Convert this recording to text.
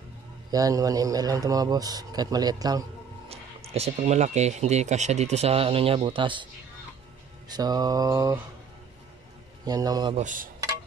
Yan, 1 ml lang to mga boss, kahit maliit lang. Kasi pag malaki, hindi kasya dito sa ano niya, butas. So, yan lang mga boss.